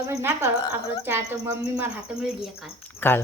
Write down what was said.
તમે ના કરો, આપણે ચા તો મમ્મી મારા હાથે મિલી દે કાલ. કાલ.